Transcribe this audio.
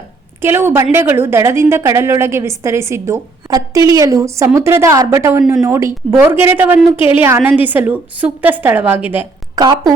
ಕೆಲವು ಬಂಡೆಗಳು ದಡದಿಂದ ಕಡಲೊಳಗೆ ವಿಸ್ತರಿಸಿದ್ದು, ಹತ್ತಿಳಿಯಲು, ಸಮುದ್ರದ ಆರ್ಭಟವನ್ನು ನೋಡಿ ಭೋರ್ಗರೆತವನ್ನು ಕೇಳಿ ಆನಂದಿಸಲು ಸೂಕ್ತ ಸ್ಥಳವಾಗಿದೆ. ಕಾಪು.